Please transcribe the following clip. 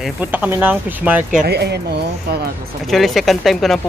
Eh, punta kami ng fish market. Ay, ayan oh. Para sa Actually, second time ko nang.